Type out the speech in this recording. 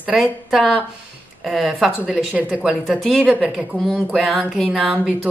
Stretta, faccio delle scelte qualitative perché comunque anche in ambito